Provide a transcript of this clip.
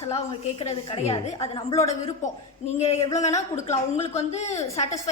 எல்லாம் அவங்க கேட்கறது கிடையாது. அது நம்மளோட விருப்பம். நீங்கள் எவ்வளோ வேணால் கொடுக்கலாம். உங்களுக்கு வந்து சாட்டிஸ்ஃபை.